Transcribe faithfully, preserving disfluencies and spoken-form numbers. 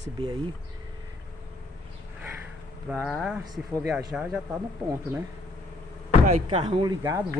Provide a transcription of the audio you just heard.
S B aí. Pra, se for viajar, já tá no ponto, né? Aí, carrão ligado.